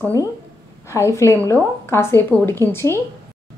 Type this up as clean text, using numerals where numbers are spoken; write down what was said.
High ఫ్లేమ్లో కాసేపు ఉడికించి.